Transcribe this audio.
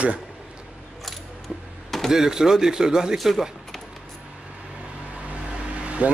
Deux électrodes، électrode واحد، الكترود واحد.